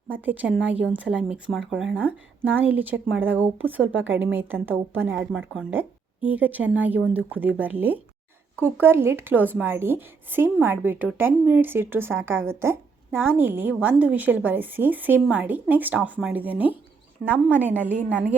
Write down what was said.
ಮತ್ತು ಚೆನ್ನಾಗಿ ಒಂದು ಸಲ ಮಿಕ್ಸ್ ಮಾಡ್ಕೊಳ್ಳೋಣ. ನಾನಿಲ್ಲಿ ಚೆಕ್ ಮಾಡಿದಾಗ ಉಪ್ಪು ಸ್ವಲ್ಪ ಕಡಿಮೆ ಇತ್ತಂತ ಉಪ್ಪನ್ನು ಆ್ಯಡ್ ಮಾಡಿಕೊಂಡೆ. ಈಗ ಚೆನ್ನಾಗಿ ಒಂದು ಕುದಿ ಬರಲಿ. Cooker lid close ಮಾಡಿ ಸಿಮ್ ಮಾಡಿಬಿಟ್ಟು 10 ಮಿನಿಟ್ಸ್ ಇಟ್ಟರು ಸಾಕಾಗುತ್ತೆ. ನಾನಿಲ್ಲಿ ಒಂದು ವಿಷಲ್ ಬರೆಸಿ ಸಿಮ್ ಮಾಡಿ ನೆಕ್ಸ್ಟ್ ಆಫ್ ಮಾಡಿದ್ದೀನಿ. ನಮ್ಮ ಮನೆಯಲ್ಲಿ ನನಗೆ.